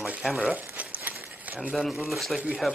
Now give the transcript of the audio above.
My camera. And then it looks like we have